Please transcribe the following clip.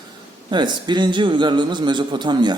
Evet, birinci uygarlığımız Mezopotamya.